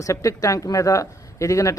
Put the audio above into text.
Septic tank మీద ఎదిగిన.